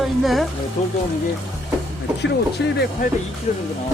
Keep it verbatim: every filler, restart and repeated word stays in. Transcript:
있네. 네, 돌돔 이게 키로 칠백, 팔백, 이 킬로그램 정도 나와요.